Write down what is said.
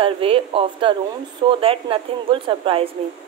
Survey of the room so that nothing will surprise me.